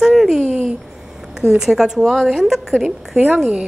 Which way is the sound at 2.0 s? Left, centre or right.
Centre.